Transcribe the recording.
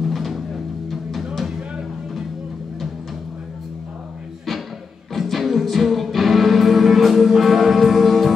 Feeling so blue.